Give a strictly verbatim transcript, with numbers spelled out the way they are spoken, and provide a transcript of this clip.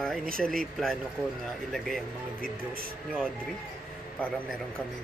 Uh, initially, plano ko na ilagay ang mga videos ni Audrey para meron kaming